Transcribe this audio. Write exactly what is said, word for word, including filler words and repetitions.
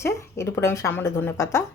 এর উপরে আমি সামান্য ধনে পাতা।